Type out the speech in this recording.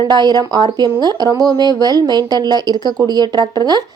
2000 RPMங்க. ரொம்பவுமே வெல் மெயின்டெனில் இருக்கக்கூடிய டிராக்டருங்க.